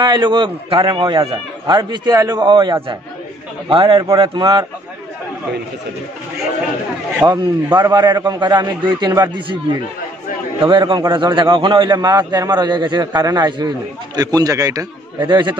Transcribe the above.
আইলে কারেন্ট হয়ে যায়, আর বৃষ্টি আইলে হয়ে যায়। আর এরপরে তোমার বারবার এরকম করে আমি দুই তিনবার দিছি বিল, তবে এরকম করে চলে থাকে। ওখানে হইলে মাস 1.5 মাস হয়ে গেছে, কারেন্ট আইসই না। কোন জায়গা এটা? এটা হচ্ছে।